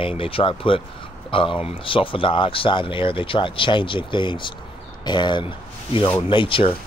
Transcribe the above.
They try to put sulfur dioxide in the air. They tried changing things, and, you know, nature.